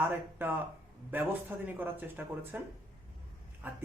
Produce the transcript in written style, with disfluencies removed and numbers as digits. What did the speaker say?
একটা ব্যবস্থা তিনি করার চেষ্টা করেছেন। আর